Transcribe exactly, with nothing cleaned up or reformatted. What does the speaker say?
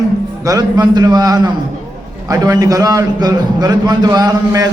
గరుత్మంతుని వాహనం. అటువంటి గరు గరుత్మంతు వాహనం మీద.